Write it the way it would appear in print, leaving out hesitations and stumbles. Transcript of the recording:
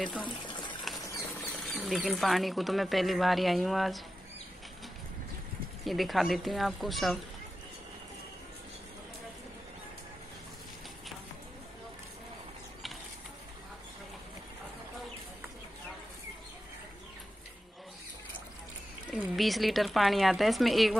तो लेकिन पानी को तो मैं पहली बार ही आई हूँ आज। ये दिखा देती हूँ आपको सब। 20 लीटर पानी आता है इसमें। एक